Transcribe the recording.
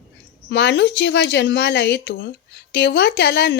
माणूस जेव्हा जन्माला येतो तेव्हा त्याला.